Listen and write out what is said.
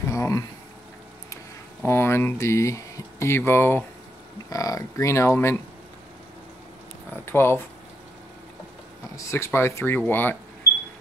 On the Evo Green Element 12 6x3 watt.